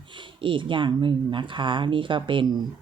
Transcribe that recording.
อีกอย่างหนึ่งนะคะ นี่ก็เป็น